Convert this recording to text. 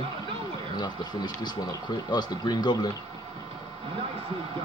I'm gonna have to finish this one up quick. Oh, it's the Green Goblin.